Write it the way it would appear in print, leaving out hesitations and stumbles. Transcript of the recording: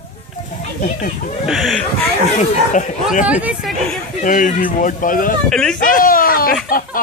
What are they so I can give people? Hey, people walk by that. Elisa?